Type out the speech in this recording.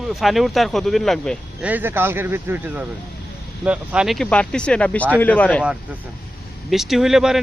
পানি উঠতে আর কতদিন লাগবে? এই যে কালকের ভিতরে উঠে যাবে। না, পানি কি বাড়তিছে না বৃষ্টি হইলে বাড়ে? বাড়তেছে। বৃষ্টি হইলে বাড়ে।